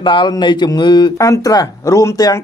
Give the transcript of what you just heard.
ដាលនៃជំងឺអន្តរាស រួមទាំង